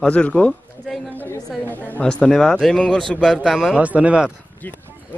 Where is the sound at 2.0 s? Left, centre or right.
Centre.